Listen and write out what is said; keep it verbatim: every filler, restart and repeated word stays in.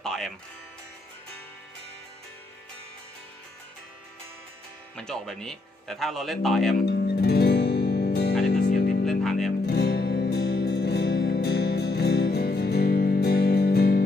ต่อแอม มันจะออกแบบนี้ แต่ถ้าเราเล่นต่อแอม อันนี้คือเสียงที่เล่นผ่านแอม